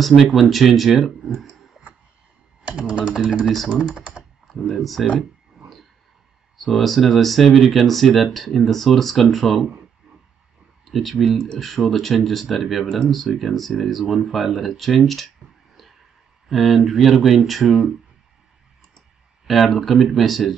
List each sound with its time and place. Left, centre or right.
0.2 s speech: centre
2.9 s speech: right
3.3 s speech: centre
3.9 s speech: centre
4.5 s speech: centre
6.6 s speech: centre
10.9 s speech: centre
16.4 s speech: centre
19.4 s speech: centre